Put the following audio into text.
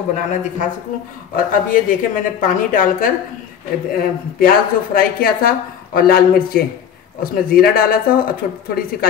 बनाना दिखा सकूं। और अब ये देखें, मैंने पानी डालकर प्याज जो फ्राई किया था और लाल मिर्चें, उसमें ज़ीरा डाला था और थोड़ी सी।